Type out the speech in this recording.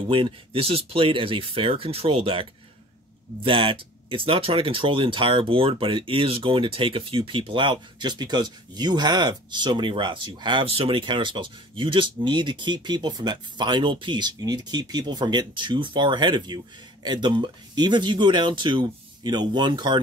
Win. This is played as a fair control deck that it's not trying to control the entire board, but it is going to take a few people out just because you have so many Wraths, you have so many counterspells. You just need to keep people from that final piece. You need to keep people from getting too far ahead of you. And even if you go down to, you know, one card